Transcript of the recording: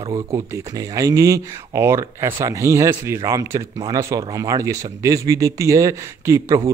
को देखने आएंगी। और ऐसा नहीं है, श्री रामचरितमानस और रामायण ये संदेश भी देती है कि प्रभु।